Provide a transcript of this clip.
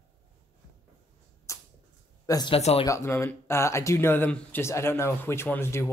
That's all I got at the moment. I do know them, just I don't know which ones do